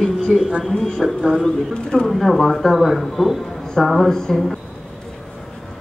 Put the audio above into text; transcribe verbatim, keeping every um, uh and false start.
ఇచ్చే అన్ని శబ్దాలు చుట్టూ ఉన్న వాతావరణంతో సామరస్యంగా.